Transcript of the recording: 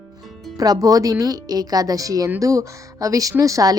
ಪ್ರಬೋಧಿನಿ ಏಕಾದಶಿ ಎಂದು ವಿಷ್ಣು.